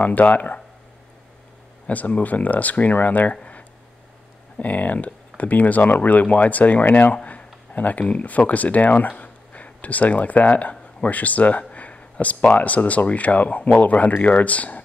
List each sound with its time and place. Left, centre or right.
0.0 s speech: left
1.9 s speech: left
4.6 s speech: left
7.2 s a sound: left
8.1 s speech: left